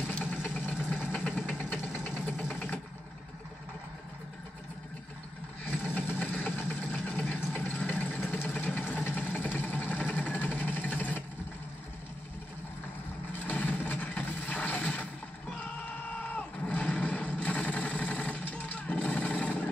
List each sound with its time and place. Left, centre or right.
0.0 s vehicle: left
5.7 s vehicle: left
13.3 s vehicle: left
16.3 s vehicle: left